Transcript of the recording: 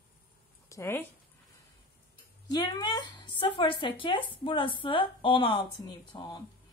Okey. 20, 0,8 burası 16 Newton.